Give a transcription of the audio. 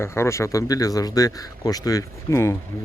Хороші автомобілі завжди коштують, ну,